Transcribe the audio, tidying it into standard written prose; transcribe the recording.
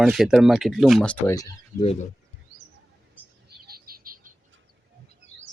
ખેતરમાં કેટલું મસ્ત હોય છે, જોઈ લો.